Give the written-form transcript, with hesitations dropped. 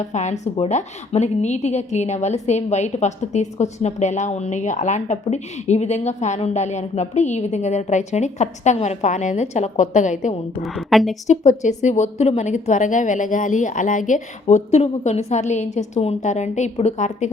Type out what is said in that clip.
Fans కూడా మనకి నీట్గా క్లీన్ అవ్వాలి. Same white first తీసుకొచ్చినప్పుడు ఎలా ఉన్నాయో అలాంటప్పుడు ఈ విధంగా ఫ్యాన్ ఉండాలి అనుకున్నప్పుడు ఈ విధంగా ట్రై చేయండి. ఖచ్చితంగా మన ఫ్యాన్ అనేది చాలా కొత్తగా అయితే ఉంటుంది. And next step వచ్చేసి ఒత్తులు మనకి త్వరగా వెలగాలి. అలాగే ఒత్తులు కొన్నిసార్లు ఏం చేస్తూ ఉంటారంటే ఇప్పుడు కార్తీక